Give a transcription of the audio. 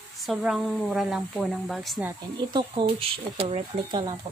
Sobrang mura lang po ng bags natin. Ito Coach, ito replica lang po.